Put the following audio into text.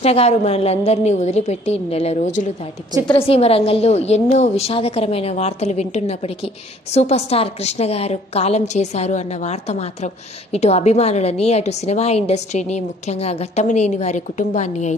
కృష్ణ గారు మనలందరినీ వదిలిపెట్టి నెల రోజులు దాటి చిత్రసీమ రంగంలో ఎన్నో విషాదకరమైన వార్తలు వింటున్నప్పటికీ సూపర్ స్టార్ కృష్ణ గారు కాలం చేశారు అన్న వార్త మాత్రం ఇటు అభిమానులని, అటు సినిమా ఇండస్ట్రీని, ముఖ్యంగా ఘట్టమనేని వారి కుటుంబాన్ని.